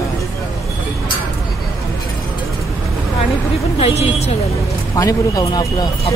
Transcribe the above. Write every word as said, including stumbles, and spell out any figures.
पाणीपुरी पण खायची इच्छा झाली. पाणीपुरी खाऊ ना आपलं.